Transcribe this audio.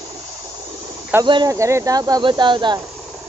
ખબર હે ઘરે ટાપા બતાવતા.